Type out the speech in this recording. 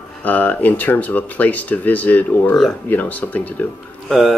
In terms of a place to visit or something to do?